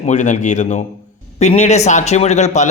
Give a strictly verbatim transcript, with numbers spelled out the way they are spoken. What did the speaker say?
മൊഴി നൽകിയിരുന്നു. പിന്നീട് സാക്ഷിമൊഴികൾ പല.